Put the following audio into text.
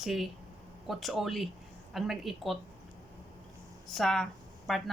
Si Coach Oli ang nag-ikot sa part.